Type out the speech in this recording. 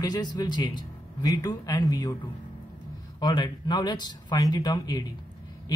Voltages will change, V2 and VO2. Alright, now let's find the term AD.